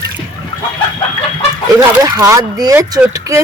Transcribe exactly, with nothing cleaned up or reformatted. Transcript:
এভাবে হাত দিয়ে চটকে।